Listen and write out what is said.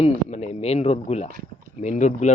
মানে মেন রোডগুলোর।